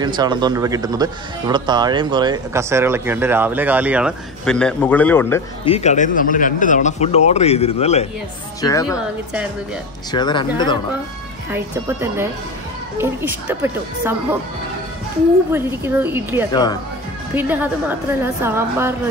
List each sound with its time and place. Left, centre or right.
0.0 s speech: centre
5.7 s a woman's voice: left
10.1 s speech: centre
11.5 s speech: centre
15.5 s speech: centre